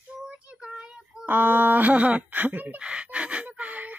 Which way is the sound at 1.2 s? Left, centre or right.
Right.